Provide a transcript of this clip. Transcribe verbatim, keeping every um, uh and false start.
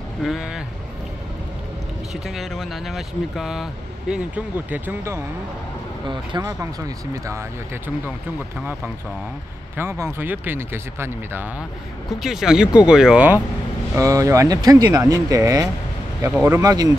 네. 시청자 여러분 안녕하십니까? 여기는 중구 대청동 어, 평화방송이 있습니다. 이 대청동 중구 평화방송, 평화방송 옆에 있는 게시판입니다. 국제시장 입구고요. 어, 완전 평지는 아닌데 약간 오르막인데.